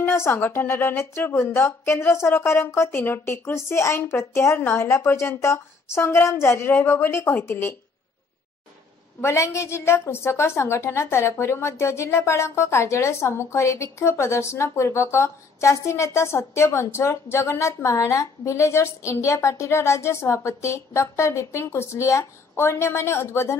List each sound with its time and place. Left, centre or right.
0.1 s a woman's voice: left
9.2 s a woman's voice: left